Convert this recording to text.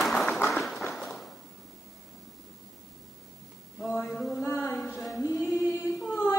Ой, лунай же мі, ой,